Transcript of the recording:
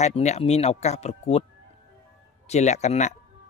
ម្នាក់មានឱកាសប្រកួតជាលក្ខណៈ។